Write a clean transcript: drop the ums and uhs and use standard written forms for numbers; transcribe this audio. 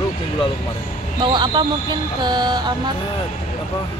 Minggu lalu kemarin. Bawa apa mungkin ke Almar? Apa?